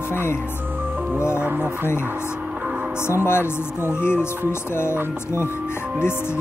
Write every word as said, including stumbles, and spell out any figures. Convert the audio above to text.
Fans? Where are my fans? Somebody's just gonna hear this freestyle and it's gonna listen to.